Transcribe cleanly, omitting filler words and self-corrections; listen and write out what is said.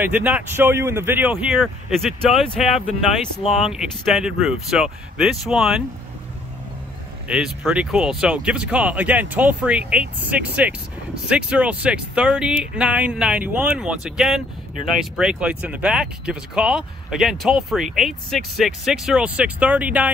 I did not show you in the video here is it does have the nice long extended roof. So this one is pretty cool. So give us a call. Again, toll free, 866-606-3991. Once again, your nice brake lights in the back. Give us a call. Again, toll free, 866-606-3991.